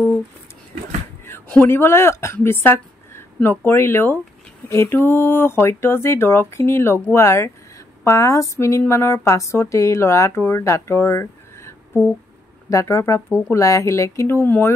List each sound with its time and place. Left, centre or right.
1.7 s speech: left